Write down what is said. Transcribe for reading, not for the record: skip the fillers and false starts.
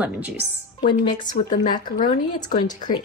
Lemon juice. When mixed with the macaroni, it's going to create